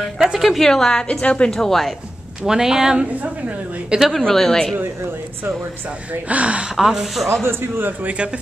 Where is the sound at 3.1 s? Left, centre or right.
Right.